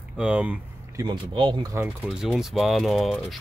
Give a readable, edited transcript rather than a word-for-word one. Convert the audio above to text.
Die man so brauchen kann. Kollisionswarner,